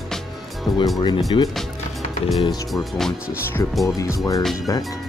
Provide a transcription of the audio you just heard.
The way we're going to do it is we're going to strip all these wires back.